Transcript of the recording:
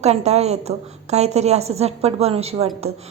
कंटाळा येतो, काहीतरी असं झटपट बनवूशी वाटतं.